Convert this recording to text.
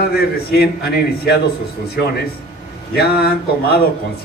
Recién han iniciado sus funciones, ya han tomado conciencia.